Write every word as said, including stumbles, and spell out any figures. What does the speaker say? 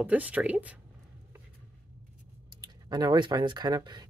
Hold this straight. And I always find this kind of